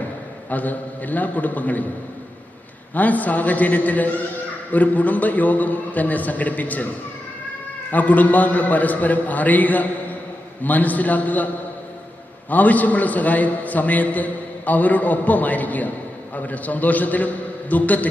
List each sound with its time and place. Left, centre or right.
0.5 s a man's voice: left
2.9 s a man's voice: left
7.9 s a man's voice: left
12.5 s a man's voice: left